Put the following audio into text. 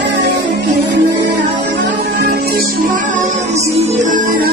(no speech)